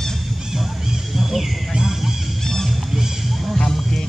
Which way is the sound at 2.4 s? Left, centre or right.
Centre.